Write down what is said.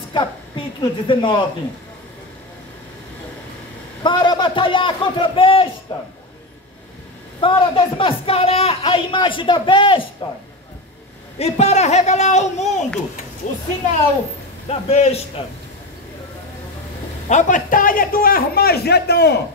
Capítulo 19. Para batalhar contra a besta, para desmascarar a imagem da besta e para revelar ao mundo o sinal da besta. A batalha do Armagedon.